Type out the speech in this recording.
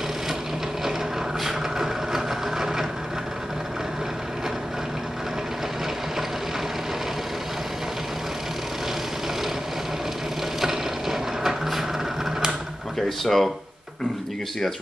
Okay, so you can see that's